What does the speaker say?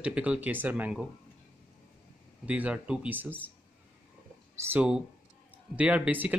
Typical Kesar mango. These are two pieces. So they are basically